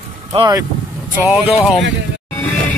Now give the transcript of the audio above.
All right, let's all go home.